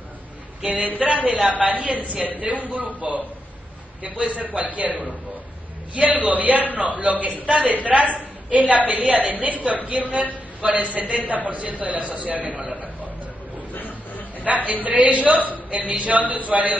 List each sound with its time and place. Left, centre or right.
0.7 s a man's voice: right
4.0 s a man's voice: right
13.7 s a sound: left
14.4 s a man's voice: right